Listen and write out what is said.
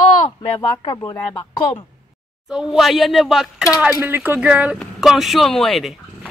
Oh, mi have a crab round a back. Come. So why yuh never call mi, likkle girl? Come show mi weh it deh.